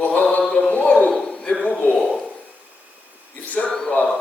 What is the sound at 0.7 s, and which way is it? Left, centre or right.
Speech, left.